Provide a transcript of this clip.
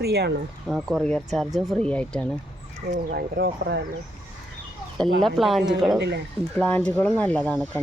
Free ആണോ? Courier ചാർജും free ആയിട്ടാണ്. ഓ, ഭയങ്കര ഓഫറായിരുന്നു. എല്ലാ പ്ലാന്റുകളും നല്ലതാണ്.